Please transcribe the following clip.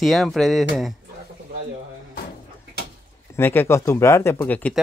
Siempre, dice. Tienes que acostumbrarte porque aquí te